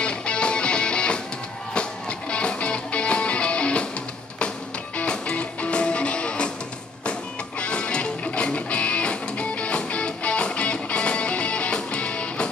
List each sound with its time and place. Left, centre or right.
0.0 s music: left
4.9 s music: left